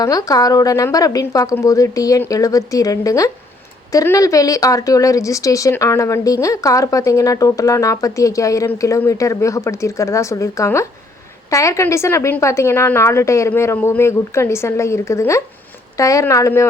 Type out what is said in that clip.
காரோட நம்பர் அப்படின்னு பார்க்கும்போது TN 72ங்க. திருநெல்வேலி ஆர்டிஓவில் ரிஜிஸ்ட்ரேஷன் ஆன வண்டிங்க. கார் பார்த்தீங்கன்னா டோட்டலாக 45,000 கிலோமீட்டர் உபயோகப்படுத்தியிருக்கிறதா சொல்லியிருக்காங்க. டயர் கண்டிஷன் அப்படின்னு பார்த்தீங்கன்னா நாலு டயருமே ரொம்பவுமே குட் கண்டிஷனில் இருக்குதுங்க. டயர் நாலுமே.